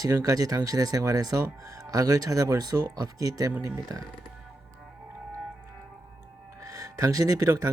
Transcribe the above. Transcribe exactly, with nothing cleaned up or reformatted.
지금까지 당신의 생활에서 악을 찾아볼 수 없기 때문입니다. 당신이 비록